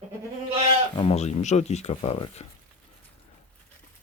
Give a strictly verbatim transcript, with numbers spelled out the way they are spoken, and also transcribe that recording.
A może im rzucić kawałek.